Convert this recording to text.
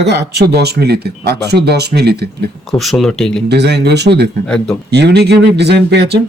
দেখো 810 মিলিতে, 810 মিলিতে দেখুন। খুব সুন্দর টিকলি। ডিজাইন গুলো শুধু দেখুন। একদম। Unique unique design পেয়ে যাচ্ছেন।